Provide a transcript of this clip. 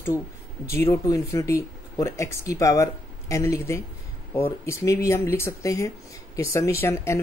To 0 to infinity और x की power n लिख दें। और इसमें भी हम लिख सकते हैं कि समीशन n।